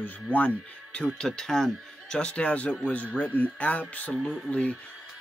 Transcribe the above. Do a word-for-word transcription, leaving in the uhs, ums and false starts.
one, two to ten, just as it was written, absolutely.